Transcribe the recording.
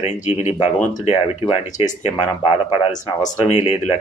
చిరంజీవిని భగవంతుడే అవిటివాణ్ణి చేస్తే మనం బాధపడాల్సిన అవసరమే లేదు.